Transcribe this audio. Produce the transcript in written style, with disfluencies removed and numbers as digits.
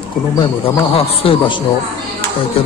この前もラマハフセ橋の